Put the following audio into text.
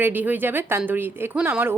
Ready হয়ে যাবে তান্দুরি। দেখুন আমার।